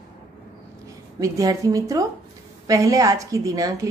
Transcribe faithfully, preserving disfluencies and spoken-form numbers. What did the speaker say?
विद्यार्थी मित्रों, पहले आज की दिनांक।